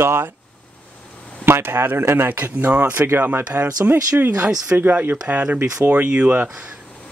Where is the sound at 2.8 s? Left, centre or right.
Right.